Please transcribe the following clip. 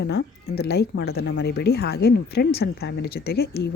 ಒಂದು ಲೈಕ್ ಮಾಡೋದನ್ನು ಮರಿಬೇಡಿ. ಹಾಗೆ ನಿಮ್ಮ friends and family ಜೊತೆಗೆ ಈ.